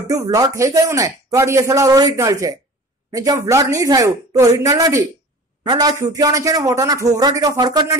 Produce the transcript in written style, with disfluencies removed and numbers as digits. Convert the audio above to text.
બધું બ્લર થઈ ગયું ને તો આ ડીએસએલઆર ઓરિજિનલ છે, ને જેમ બ્લર નહીં થયું તો ઓરિજિનલ નથી. ના, આ ચૂતિયાને છે ને પોતાના થોબડાથી તો ફરક જ નથી.